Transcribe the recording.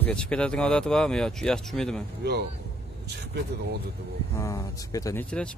Chiqib ketadigan odati bormi yo yaxshi tushmaydimi? Yo'q, chiqib ketadi odati bor. Ha, chiqib ketadi. Nechida chiqib?